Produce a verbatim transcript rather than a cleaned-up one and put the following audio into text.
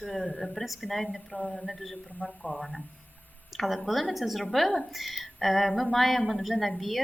В принципі, навіть не, про, не дуже промаркована. Але коли ми це зробили, ми маємо вже набір.